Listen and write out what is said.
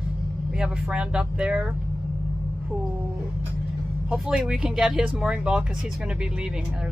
We have a friend up there who hopefully we can get his mooring ball because he's going to be leaving.